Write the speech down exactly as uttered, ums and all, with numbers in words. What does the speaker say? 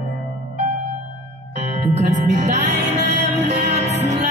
Du kannst mit deinem Herzen.